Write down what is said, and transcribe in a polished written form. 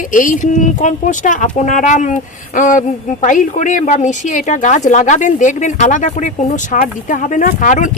এই কম্পোস্টটা আপনারা পাইল করে বা মিশিয়ে এটা গাছ লাগাবেন, দেখবেন আলাদা করে কোনো সার দিতে হবে না, কারণ।